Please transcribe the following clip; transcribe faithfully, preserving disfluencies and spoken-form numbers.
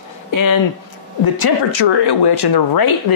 And the temperature at which and the rate that